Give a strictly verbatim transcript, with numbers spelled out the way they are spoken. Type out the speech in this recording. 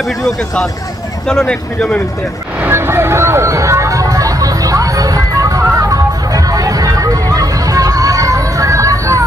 Video के साथ। चलो नेक्स्ट वीडियो में मिलते हैं।